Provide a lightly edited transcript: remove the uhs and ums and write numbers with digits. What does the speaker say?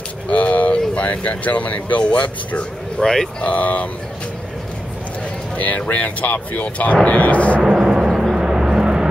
By a gentleman named Bill Webster. Right. And ran Top Fuel, Top Gas.